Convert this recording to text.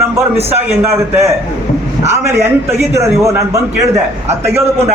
Number miss ಆಗಿ ಹೆಂಗಾಗುತ್ತೆ? ಆಮೇಲೆ ಹೆಂಗ್ ತೆಗಿತೀರಾ ನೀವು? ನಾನು ಬಂದು ಕೇಳಿದೆ, ಅದು ತೆಗಿಯೋದಕ್ಕೊಂದು.